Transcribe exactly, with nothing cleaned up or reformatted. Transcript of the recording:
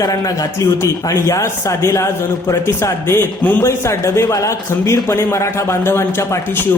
घातली होती आणि या साधेला जणू प्रतिसाद देत मुंबईचा डबेवाला खंबीरपणे मराठा बांधवांच्या पाठीशी.